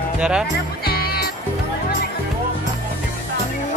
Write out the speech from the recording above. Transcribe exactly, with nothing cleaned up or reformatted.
Zara.